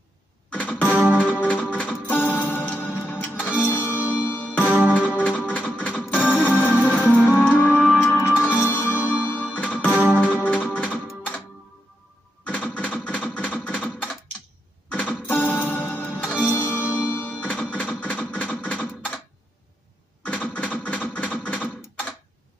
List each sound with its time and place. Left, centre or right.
0.5 s music: centre
8.5 s music: left
12.4 s a sound: centre
14.9 s music: centre
17.4 s music: centre
20.2 s a sound: centre